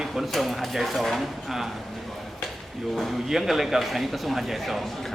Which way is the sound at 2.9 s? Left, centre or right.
Centre.